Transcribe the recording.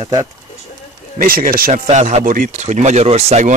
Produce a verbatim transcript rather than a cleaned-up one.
Mélységesen felháborít, hogy Magyarországon.